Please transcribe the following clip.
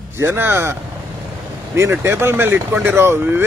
ಜನ ನೀನು ಟೇಬಲ್ ಮೇಲೆ ಇಟ್ಕೊಂಡಿರೋ.